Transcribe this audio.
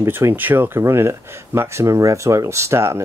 Between choke and running at maximum revs where it'll start and